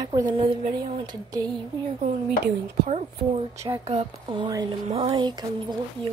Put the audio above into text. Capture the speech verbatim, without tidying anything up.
Back with another video, and today we are going to be doing part four checkup on my convolvulus.